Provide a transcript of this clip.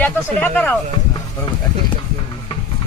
आता सगळ्या करावं. बरोबर.